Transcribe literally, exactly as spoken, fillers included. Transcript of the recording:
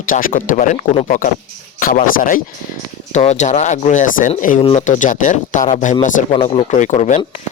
চাষ করতে পারেন কোনো প্রকার খাবার ছাড়াই। তো যারা আগ্রহী আছেন এই উন্নত জাতের, তারা বাইম মাছের পোনাগুলো ক্রয় করবেন।